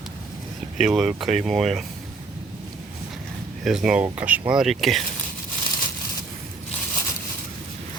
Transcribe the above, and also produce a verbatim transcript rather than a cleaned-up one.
З білою каймою. І знову кошмарики.